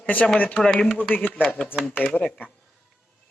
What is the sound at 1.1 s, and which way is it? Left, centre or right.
Speech, left.